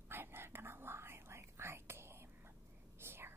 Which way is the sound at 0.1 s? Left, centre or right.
Right.